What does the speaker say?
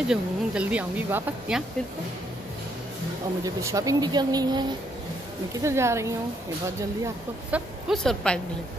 जो हूँ जल्दी आऊँगी वापस यहाँ फिर से, और मुझे कुछ शॉपिंग भी करनी है। मैं किधर जा रही हूँ ये बहुत जल्दी आपको सब कुछ सरप्राइज मिलेगा।